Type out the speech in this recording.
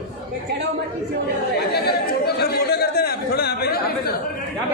Photo करते ना थोड़ा यहाँ पे।